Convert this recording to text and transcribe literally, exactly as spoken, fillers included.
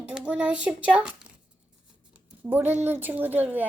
누구나 쉽죠? 모르는 친구들 위해.